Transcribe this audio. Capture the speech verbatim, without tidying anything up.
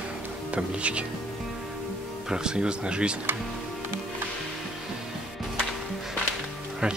Таблички. Профсоюзная жизнь.